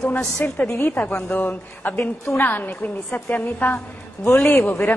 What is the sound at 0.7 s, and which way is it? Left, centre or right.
Speech, left.